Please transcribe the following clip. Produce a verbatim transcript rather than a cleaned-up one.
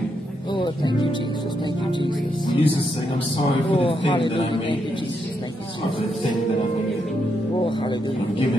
Oh, thank you, Jesus. Thank you, Jesus. We used to sing, I'm sorry for Oh, the thing that I hallelujah. Thank you, made. Jesus. Thank you, Sorry for the thing that I made. Oh, hallelujah. I'm giving.